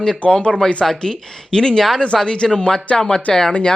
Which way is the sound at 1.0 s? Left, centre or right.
Left.